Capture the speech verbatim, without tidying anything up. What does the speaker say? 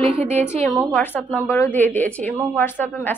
লিখে দিয়েছি, imo WhatsApp নম্বরও দিয়ে দিয়েছি। ইমো হোয়াটসঅ্যাপে।